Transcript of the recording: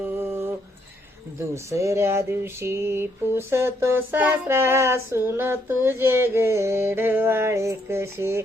दुसऱ्या दिवशी पुसतो सासरा, सून तुझे गढवाळे कसे.